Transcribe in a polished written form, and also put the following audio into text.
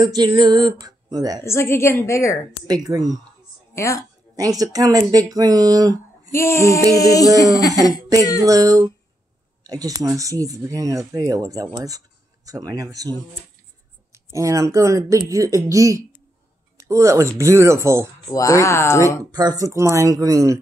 Loop-de-loop. Look at that. It's like they're getting bigger. Big green. Yeah. Thanks for coming, Big Green. Yay. And Baby Blue and Big Blue. I just want to see the beginning of the video what that was. Something I never seen. And I'm going to bid you adieu. Oh, that was beautiful. Wow. Three perfect lime green.